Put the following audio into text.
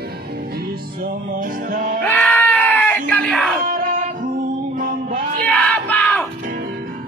Hei kalian! Siapa?